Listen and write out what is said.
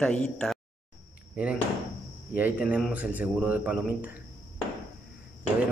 Miren, y ahí tenemos el seguro de palomita. ¿Ya vieron?